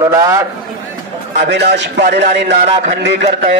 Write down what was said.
अविनाश पाटील आणि नाना खांडेकर तयार.